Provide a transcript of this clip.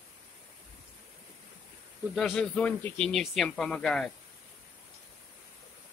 Тут даже зонтики не всем помогают.